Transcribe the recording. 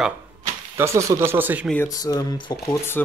Ja, das ist so das, was ich mir jetzt vor kurzem